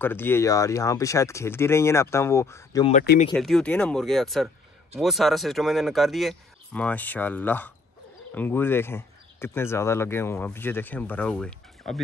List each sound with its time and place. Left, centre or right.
0.0 s speech: centre
2.9 s speech: left
3.3 s speech: centre